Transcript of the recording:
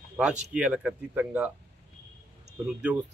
రాజకీయాలకు అతీతంగా మరి ఉద్యోగస్తులు.